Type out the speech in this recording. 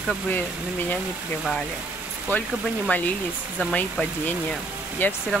Сколько бы на меня ни плевали, сколько бы ни молились за мои падения, я все равно.